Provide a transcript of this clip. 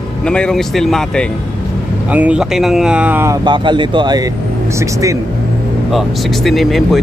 Na mayroong steel matting. Ang laki ng bakal nito ay 16. Oh, 16 mm po.